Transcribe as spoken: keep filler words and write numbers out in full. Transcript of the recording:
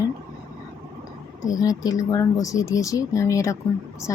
তো এখানে তেল গরম বসিয়ে দিয়েছি। আমি এরকম।